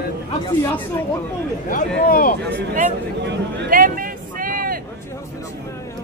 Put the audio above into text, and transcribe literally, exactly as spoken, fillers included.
A chci jasnou odpověď. Demisi!